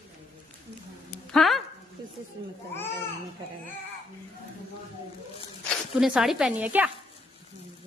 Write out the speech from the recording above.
हाँ, तूने साड़ी पहनी है क्या?